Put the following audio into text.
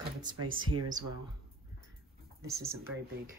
Cupboard space here as well. This isn't very big.